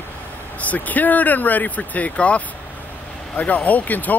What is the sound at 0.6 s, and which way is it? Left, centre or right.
Speech, left.